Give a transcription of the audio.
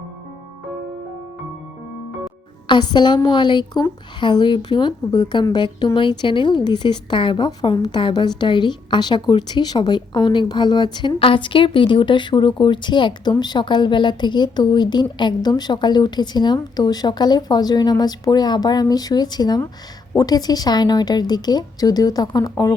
আসসালামু আলাইকুম, hello everyone, welcome back to my channel. This is Taiba from Taiba's Diary. আশা করছি সবাই অনেক ভালো আছেন। আজকের ভিডিওটা শুরু করছি একদম সকালবেলা থেকে। তো ওই দিন একদম সকালে উঠেছিলাম। তো সকালে ফজর নামাজ পড়ে আবার আমি শুয়েছিলাম। উঠেছি 9:30টার দিকে, যদিও তখন।